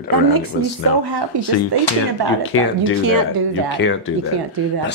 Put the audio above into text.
That makes me so happy just thinking about it. You can't do that. You can't do that. You can't do that.